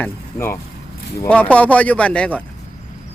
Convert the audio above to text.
เนาะอยู่ประมาณ พ่ออยู่บ้านใดก่อน